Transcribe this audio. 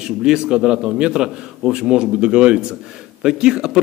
Рублей с квадратного метра, в общем, может быть, договориться. Таких